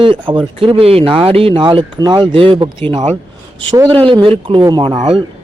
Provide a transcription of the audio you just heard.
அவர் கிருபையை நாடி நாளுக்கு நாள் தேவபக்தியினால் சோதனைகளை மேற்கொள்வோமானால்.